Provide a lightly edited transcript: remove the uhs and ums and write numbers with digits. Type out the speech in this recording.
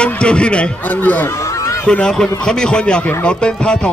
งจุยไหน อันยอง คุณนะคุณเขามีคนอยากเห็นเราเต้นท่าทอง